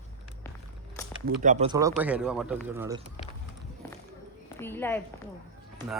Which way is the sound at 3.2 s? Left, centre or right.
Centre.